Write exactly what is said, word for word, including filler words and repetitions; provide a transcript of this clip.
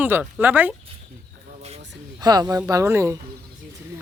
সুন্দর না ভাই? হ্যাঁ ভাই, ভালো নেই।